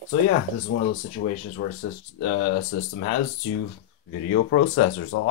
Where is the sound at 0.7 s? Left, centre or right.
Left.